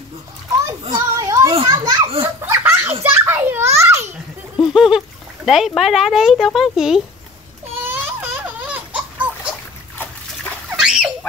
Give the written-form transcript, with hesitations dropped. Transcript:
Ôi trời ơi, sao lại? Trời ơi. Đấy, bơi ra đi, đâu có gì.